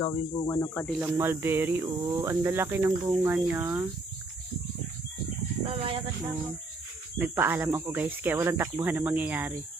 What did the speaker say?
Daming bunga ng kanilang mulberry, oh. Ang lalaki ng bunga niya. Mama, Oh. Nagpaalam ako, guys, kaya walang takbuhan na mangyayari.